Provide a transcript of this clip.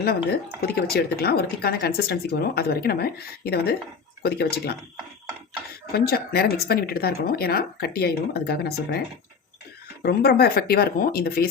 நல்லா வந்து கொதிக்க வச்சு எடுத்துக்கலாம். ஒரு திக்கான கன்சிஸ்டன்சிக்கு வரும். அது வரைக்கும் நம்ம இதை வந்து கொதிக்க வச்சுக்கலாம். கொஞ்சம் நேரம் மிக்ஸ் பண்ணி விட்டுட்டு தான் இருக்கணும். ஏன்னா கட்டியாயிரும். அதுக்காக நான் சொல்கிறேன். ரொம்ப ரொம்ப எஃபெக்டிவாக இருக்கும் இந்த ஃபேஸ்.